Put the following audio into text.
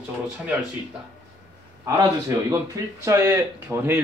적으로 참여할 수 있다. 알아두세요. 이건 필자의 견해일.